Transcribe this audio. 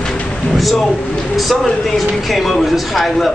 So some of the things we came up with is just high level.